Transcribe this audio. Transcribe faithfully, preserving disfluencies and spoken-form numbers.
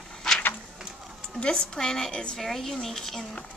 This planet is very unique in